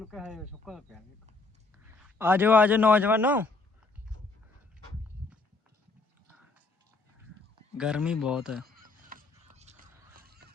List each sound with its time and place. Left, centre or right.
0.0 s a man's voice: centre
7.8 s speech: centre
8.6 s honk: centre